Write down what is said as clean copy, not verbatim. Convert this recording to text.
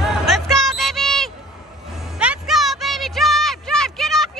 Let's go, baby! Let's go, baby! Drive, drive, get off.